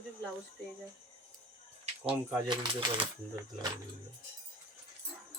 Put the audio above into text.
Blouse পেয়ে যাবে। কম কাজের মধ্যে কত সুন্দর ব্লাউজগুলো।